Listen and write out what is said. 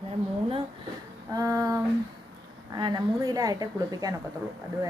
അന്നേരം 3 കിലോ ആയിട്ടേ കുളിപ്പിക്കാനൊക്കത്തുള്ളൂ. അത്.